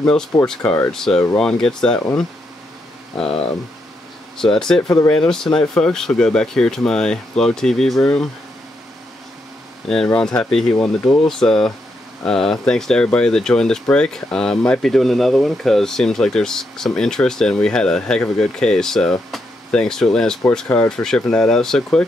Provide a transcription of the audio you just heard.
Mill Sports Card. So Ron gets that one. So that's it for the randoms tonight, folks. We'll go back here to my BlogTV room. And Ron's happy he won the duel, so thanks to everybody that joined this break. Might be doing another one because it seems like there's some interest and we had a heck of a good case. So thanks to Atlanta Sports Cards for shipping that out so quick.